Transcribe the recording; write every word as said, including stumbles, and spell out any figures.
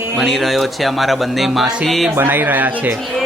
બની રહ્યો છે. અમારા બંને માસી બનાવી રહ્યા છે.